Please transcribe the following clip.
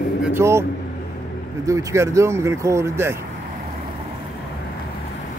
That's all. You do what you got to do, and we're going to call it a day.